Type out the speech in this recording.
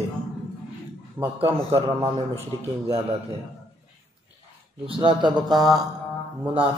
मक्का मुकर्रमा में मुशरिकीन ज़्यादा थे। दूसरा तबका।